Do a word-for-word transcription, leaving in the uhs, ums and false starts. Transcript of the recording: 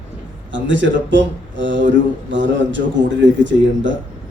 അന്ന് ചിലപ്പം ആ, ഒരു നാലോ അഞ്ചോ കോടി രൂപയ്ക്ക് ചെയ്യേണ്ട.